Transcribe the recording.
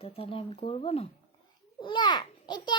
তাহলে আমি করবো না? না, এটা।